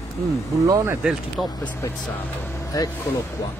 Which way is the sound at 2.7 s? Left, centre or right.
Left.